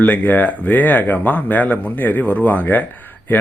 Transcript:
பிள்ளைங்க வேகமாக மேலே முன்னேறி வருவாங்க.